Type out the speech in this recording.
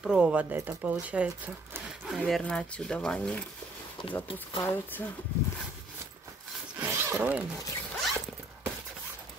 Провода. Это получается, наверное, отсюда они запускаются. Откроем.